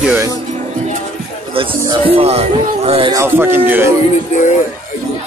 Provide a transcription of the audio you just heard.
Do it. Let's fuck. All right, I'll fucking do it. You're gonna do it?